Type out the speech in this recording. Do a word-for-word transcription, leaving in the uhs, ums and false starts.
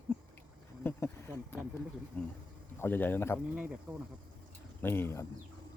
ยันยันเพิ่นไม่เห็น เอาใหญ่ๆเลยนะครับ เอาง่ายๆแบบโต้นะครับ นี่